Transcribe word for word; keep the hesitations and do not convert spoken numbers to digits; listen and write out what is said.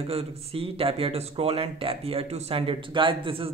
See, tap here to scroll and tap here to send it. Guys, this is